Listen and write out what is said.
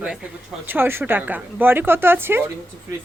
600 টাকা। বডি কত আছে? বডি হচ্ছে ফ্রি।